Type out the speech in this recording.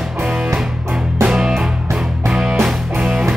(no speech)